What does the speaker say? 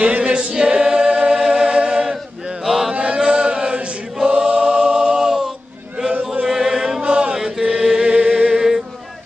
Messieurs, pas même un jupon ne pourrait m'arrêter.